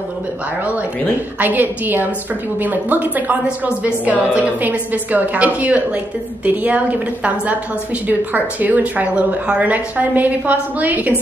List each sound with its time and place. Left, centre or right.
1.4 s a woman's voice: right